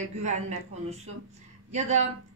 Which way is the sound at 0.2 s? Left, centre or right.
Right.